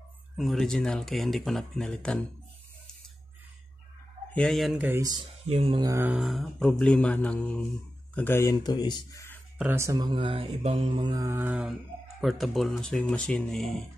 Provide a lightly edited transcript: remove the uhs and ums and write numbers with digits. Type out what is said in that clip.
Yung original, kaya hindi ko na pinalitan. Kaya yan guys, yung mga problema ng kagaya nito is para sa mga ibang mga portable na sewing machine eh.